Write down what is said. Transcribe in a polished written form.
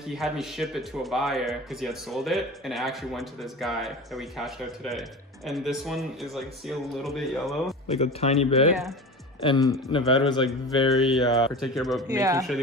He had me ship it to a buyer because he had sold it, and it actually went to this guy that we cashed out today. And this one is like, see a little bit yellow, like a tiny bit. Yeah. And Naved was like very particular about making sure they